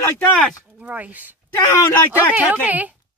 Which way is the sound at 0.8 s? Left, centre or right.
Right.